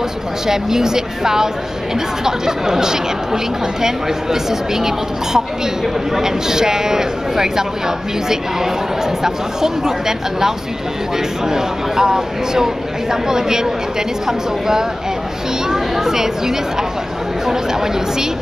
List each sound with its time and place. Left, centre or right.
0.5 s speech: centre
9.2 s speech: centre